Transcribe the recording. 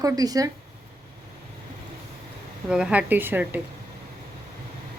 T shirt बघा, हा T shirt आहे.